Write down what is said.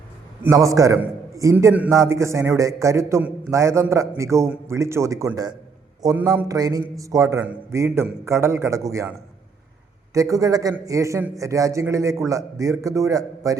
നമസ്കാരം. ഇന്ത്യൻ നാവികസേനയുടെ കരുത്തും നയതന്ത്ര മികവും വിളിച്ചോതിക്കൊണ്ട് ഒന്നാം ട്രെയിനിംഗ് സ്ക്വാഡ്രൺ വീണ്ടും കടൽ കടക്കുകയാണ്. തെക്കുകിഴക്കൻ ഏഷ്യൻ രാജ്യങ്ങളിലേക്കുള്ള ദീർഘദൂര.